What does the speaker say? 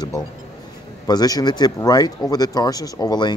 Position the tip right over the tarsus, overlaying